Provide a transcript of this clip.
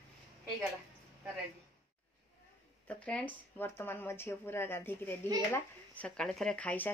ହେଇଗଲା ତ ରେଡ଼ି। ତ ଫ୍ରେଣ୍ଡସ୍, ବର୍ତ୍ତମାନ ମୋ ଝିଅ ପୁରା ଗାଧେଇକି ରେଡ଼ି ହେଇଗଲା। ସକାଳେ ଥରେ ଖାଇସାରି।